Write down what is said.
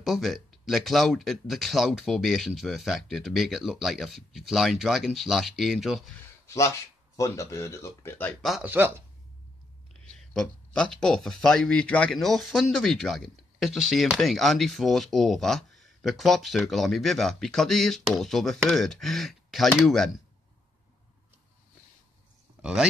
Above it, the cloud formations were affected to make it look like a flying dragon slash angel slash thunderbird. It looked a bit like that as well. But that's both a fiery dragon or thundery dragon. It's the same thing, and he throws over the crop circle on the river because he is also the third Kyurem. Alright.